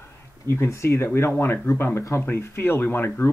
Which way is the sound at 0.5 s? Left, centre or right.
Left.